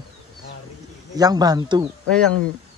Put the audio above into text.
Yang bantu, yang.